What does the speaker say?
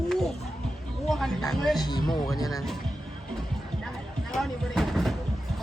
นั่งขี่โม่กันเนี่ยนะ